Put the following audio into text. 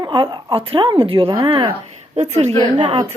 Atıra mı diyorlar? Ha. Itır yerine.